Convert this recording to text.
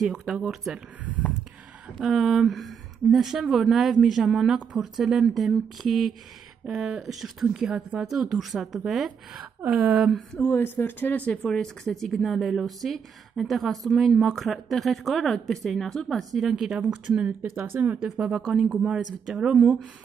Օգտագործել։ Նշեմ, որ նաև մի ժամանակ փորձել եմ դեմքի շրթունքի հատվածը ու դուրս ա տվել, ու այս վերջերս, երբ որ ես սկսեցի գնալ Էլոսի, այնտեղ ասում էին տեղեր կար, այդպես էին ասում, բայց իրանք իրավունք չունեն այդպես ասեն, որովհետև բավականին գումար ես վճարում ու։